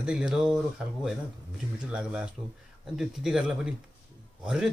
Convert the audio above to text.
लेदरो खालको होइन, मिठो मिठो लाग्ला जस्तो। अनि त्यो तिते करेला पनि हरियो।